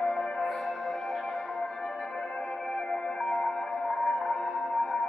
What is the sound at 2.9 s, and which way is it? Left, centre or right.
Music, left.